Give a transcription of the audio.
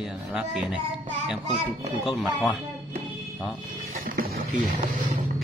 Lá kia này em không cung cấp mặt hoa. Đó, kia.